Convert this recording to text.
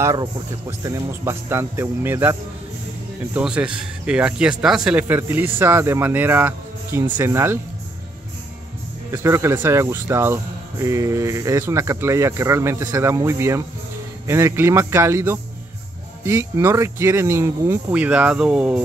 Barro, porque pues tenemos bastante humedad. Entonces aquí está, se le fertiliza de manera quincenal. Espero que les haya gustado. Es una Cattleya que realmente se da muy bien en el clima cálido y no requiere ningún cuidado.